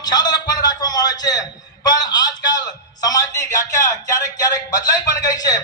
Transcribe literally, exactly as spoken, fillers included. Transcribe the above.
ખ્યાલ પણ રાખવામાં આવે છે. પણ આજકાલ સમાજની વ્યાખ્યા ક્યારેક ક્યારેક બદલાઈ પણ ગઈ છે.